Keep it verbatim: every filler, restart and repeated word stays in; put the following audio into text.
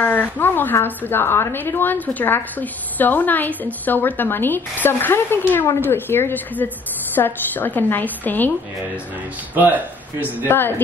Our normal house, we got automated ones, which are actually so nice and so worth the money. So I'm kind of thinking I want to do it here just because it's such like a nice thing. Yeah, it is nice. But here's the difference. But